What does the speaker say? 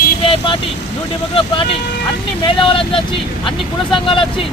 CPI party, New Democrat Party, అన్ని మేధావులు వచ్చి, అన్ని కుల సంఘాలు వచ్చి.